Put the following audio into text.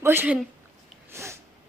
Boş verin.